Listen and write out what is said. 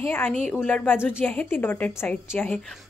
आणि उलट बाजू जी आहे ती डॉटेड साईडची आहे.